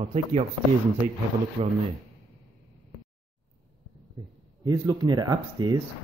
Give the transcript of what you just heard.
I'll take you upstairs and have a look around there. Here's looking at it upstairs.